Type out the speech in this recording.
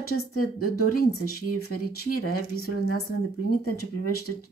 Aceste dorințe și fericire, visurile noastre îndeplinite în ce privește.